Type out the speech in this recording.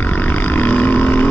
(no speech)